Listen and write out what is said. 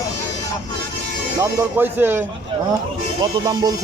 দাম দর কইছে? কত দাম বলছে?